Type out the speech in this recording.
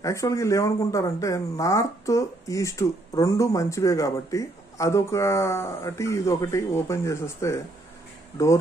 యాక్చువల్గా వీళ్ళు ఏమనుకుంటారంటే నార్త్ ఈస్ట్ రెండు మంచివే కాబట్టి అదొకటి ఇదొకటి ఓపెన్ చేసేస్తే డోర్.